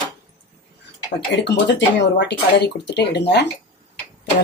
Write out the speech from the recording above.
எடுக்கும்போது திரும்பி ஒரு வாட்டி கலரி கொடுத்துட்டு எடுங்க.